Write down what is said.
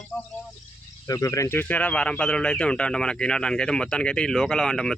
Okay friends, చూసినారా? వారం 10 రోజులు అయితే ఉంటాయంట మనకి తినడానికి అయితే. మొత్తానికి అయితే ఈ లోకల్ అంట.